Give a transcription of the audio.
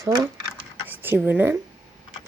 그래서 스티브는.